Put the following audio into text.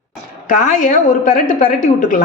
காயை ஒரு பெரட்டு பெரட்டி விட்டுக்கலாம்.